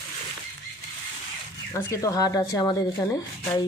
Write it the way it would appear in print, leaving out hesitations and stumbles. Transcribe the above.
আজকে তো হাট আছে আমাদের এখানে, তাই।